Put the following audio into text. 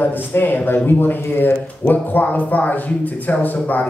Understand, like, we want to hear what qualifies you to tell somebody.